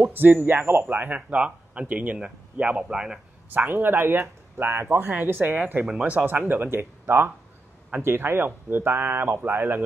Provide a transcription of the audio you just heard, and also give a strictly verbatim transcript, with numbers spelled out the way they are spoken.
Mút zin da có bọc lại ha. Đó, anh chị nhìn nè, da bọc lại nè. Sẵn ở đây á là có hai cái xe thì mình mới so sánh được anh chị. Đó, anh chị thấy không, người ta bọc lại là người.